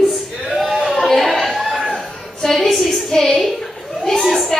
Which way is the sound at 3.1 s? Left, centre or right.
Centre.